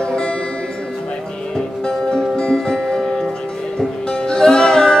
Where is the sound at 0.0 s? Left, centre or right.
Left.